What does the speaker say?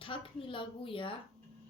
Tak mi laguje.